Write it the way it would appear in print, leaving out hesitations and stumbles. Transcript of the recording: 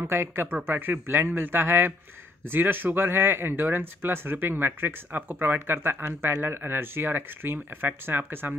का एक proprietary blend मिलता है, जीरो शुगर है, endurance plus ripping matrix आपको प्रोवाइड करता है, अनपैरेलल एनर्जी और एक्सट्रीम इफेक्ट्स हैं आपके सामने।